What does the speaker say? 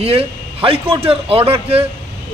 নিয়ে হাইকোর্টের অর্ডারকে।